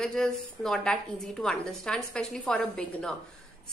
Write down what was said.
Is not that easy to understand, especially for a beginner.